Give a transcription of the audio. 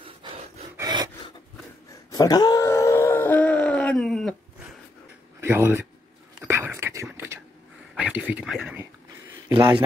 Falcon! Behold, the power of cat human creature. I have defeated my enemy. It lies now.